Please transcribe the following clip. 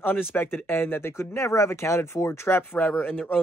Unexpected end that they could never have accounted for, trapped forever in their own